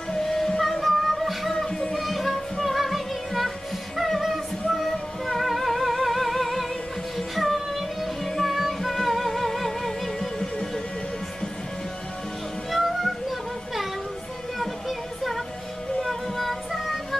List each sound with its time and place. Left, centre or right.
0.1 s music: centre
1.7 s music: centre
2.0 s music: centre
12.7 s music: centre
14.6 s music: centre